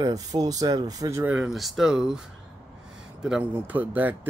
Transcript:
A full-size refrigerator and a stove that I'm gonna put back.